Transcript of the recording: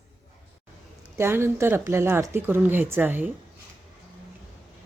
त्यानंतर आपल्याला आरती करून घ्यायचं आहे.